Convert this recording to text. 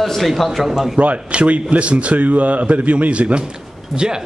Mostly Punk Drunk Monkey. Right, shall we listen to a bit of your music then? Yeah.